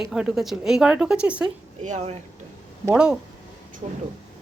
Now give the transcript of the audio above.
এই ঘরে ঢুকেছিল, এই ঘরে ঢুকেছিস তুই? এই আবার একটা। বড়। ছোট।